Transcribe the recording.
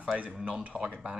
Phase, it will non-target banish.